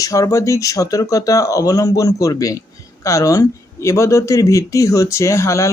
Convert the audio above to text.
সর্বাধিক সতর্কতা অবলম্বন করবে, কারণ ইবাদতের ভিত্তি হচ্ছে হালাল।